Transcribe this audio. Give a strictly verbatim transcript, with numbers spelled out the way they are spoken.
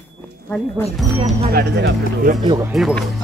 खाली भरपूर. हे बघा, हे बघा.